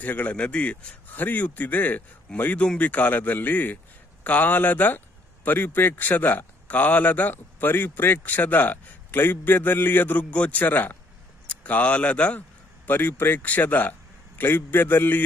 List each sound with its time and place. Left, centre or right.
0.0 s a man's voice: left